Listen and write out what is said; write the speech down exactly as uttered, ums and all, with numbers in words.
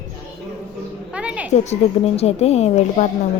Church దగ్గర నుంచి అయితే వెళ్ళిపోతున్నాము.